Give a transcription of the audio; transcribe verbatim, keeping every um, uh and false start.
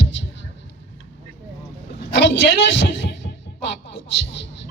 এবং জেনে শুনে পাপ করছে।